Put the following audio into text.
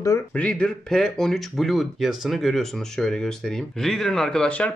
Reeder P13 Blue yazısını görüyorsunuz. Şöyle göstereyim. Reeder'ın arkadaşlar.